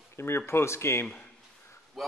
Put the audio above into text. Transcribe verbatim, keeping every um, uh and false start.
Give me your post game.